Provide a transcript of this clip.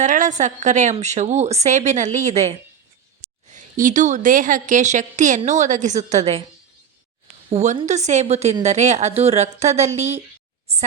ಸರಳ ಸಕ್ಕರೆ ಅಂಶವು ಸೇಬಿನಲ್ಲಿ ಇದೆ. ಇದು ದೇಹಕ್ಕೆ ಶಕ್ತಿಯನ್ನು ಒದಗಿಸುತ್ತದೆ. ಒಂದು ಸೇಬು ತಿಂದರೆ ಅದು ರಕ್ತದಲ್ಲಿ.